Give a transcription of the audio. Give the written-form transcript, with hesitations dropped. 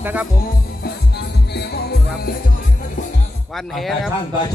นะครับผม ครับ หว่านแหนะครับ ตาช่างตา